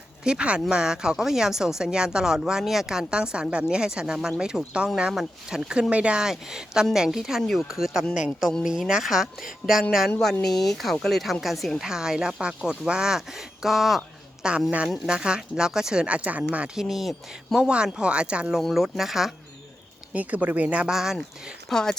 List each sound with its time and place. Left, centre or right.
0.3 s speech: centre
16.9 s speech: centre
18.6 s speech: centre
20.1 s speech: right
20.9 s speech: centre
21.7 s speech: centre